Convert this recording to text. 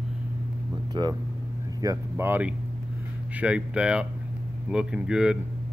But he's got the body shaped out, looking good.